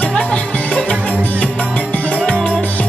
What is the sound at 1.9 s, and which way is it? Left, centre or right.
Music, left.